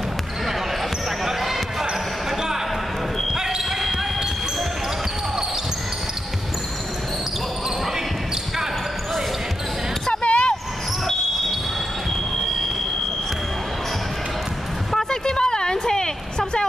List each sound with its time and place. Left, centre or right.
1.2 s basketball bounce: centre
3.3 s basketball bounce: centre
10.2 s basketball bounce: left
15.0 s a sound: left